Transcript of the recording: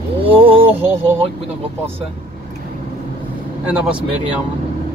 Oh, ho, ho, ho, ik moet nog oppassen. En dat was Mirjam.